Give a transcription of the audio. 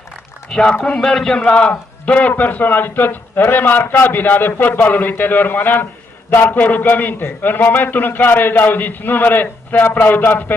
Și acum mergem la două personalități remarcabile ale fotbalului teleormanean, dar cu o rugăminte. În momentul în care le auziți numele, să-i aplaudați.